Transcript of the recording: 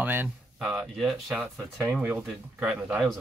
Man. Yeah, shout out to the team. We all did great in the day. It was a